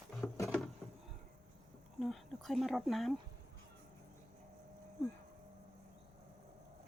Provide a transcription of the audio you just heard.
เนาะเดี๋ยวค่อยมารดน้ำ